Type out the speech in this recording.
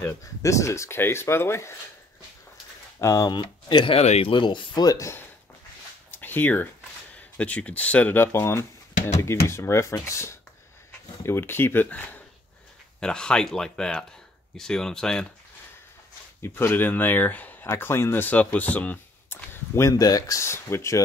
This is its case, by the way. It had a little foot here that you could set it up on, and to give you some reference, it would keep it at a height like that. You see what I'm saying? You put it in there. I cleaned this up with some Windex, which